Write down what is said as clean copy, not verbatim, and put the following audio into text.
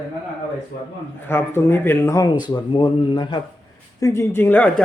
มานอนเอาไว้สวดมนต์ ครับ ตรงนี้เป็นห้องสวดมนต์นะครับ ซึ่งจริง ๆ แล้วอาจารย์